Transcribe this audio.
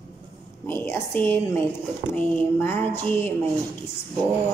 May asin, may Maggi, may kisbol.